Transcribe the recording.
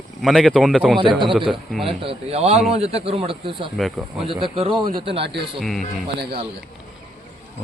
ಮನೆಗೆ ತೊಗೊಂಡೇ ತೊಗೊಂತೀರಾ ಒಂದು ಜೊತೆ? ಮನೆಗೆ ತಗೋತೀವಿ. ಯಾವಾಗಲೂ ಒಂದ್ ಜೊತೆ ಕರು ಮಡಗ್ತೀವಿ ಸರ್. ಬೇಕು. ಒಂದ್ ಜೊತೆ ಕರು, ಒಂದ್ ಜೊತೆ ನಾಟಿ ಹಸು ಮನೆಗೆ ಅಲ್ಗೆ.